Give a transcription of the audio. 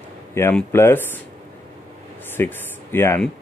M plus 6n.